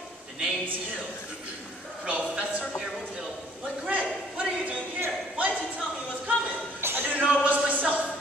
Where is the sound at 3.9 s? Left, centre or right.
Right.